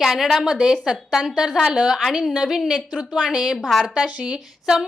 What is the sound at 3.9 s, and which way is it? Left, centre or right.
Speech, right.